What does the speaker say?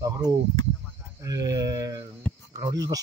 Σταυρού, γνωρίζοντας.